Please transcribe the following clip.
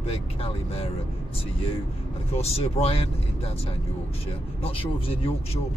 Big Kalimera to you. And of course, Sir Brian in downtown Yorkshire. Not sure if he's in Yorkshire.